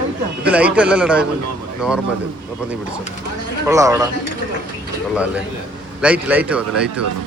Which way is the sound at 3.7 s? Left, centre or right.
Centre.